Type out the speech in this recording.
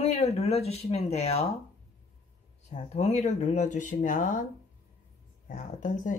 동의를 눌러주시면 돼요. 자, 동의를 눌러주시면, 자, 어떤